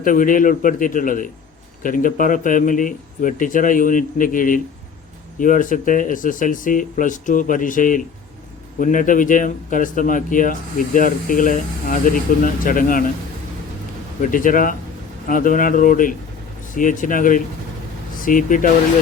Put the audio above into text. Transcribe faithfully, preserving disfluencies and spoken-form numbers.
വീഡിയോയിൽ ഉൾപ്പെടുത്തിയിട്ടുള്ളത് കരിങ്കപ്പാറ ഫാമിലി വെട്ടിച്ചിറ യൂണിറ്റിന്റെ കീഴിൽ ഈ വർഷത്തെ S S L C plus two പരീക്ഷയിൽ ഉന്നത വിജയം കരസ്ഥമാക്കിയ വിദ്യാർത്ഥികളെ ആദരിക്കുന്ന ചടങ്ങാണ്. വെട്ടിച്ചിറ ആതവനാട് റോഡിൽ സി എച്ച് നഗറിൽ സി പി ടവറിൽ.